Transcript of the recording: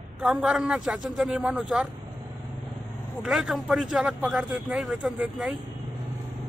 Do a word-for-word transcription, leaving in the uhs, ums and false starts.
कामगारांना शासनाच्या नियमानुसार कुठल्याही कंपनीचे अलग पगार देत नाही, वेतन देत नाही.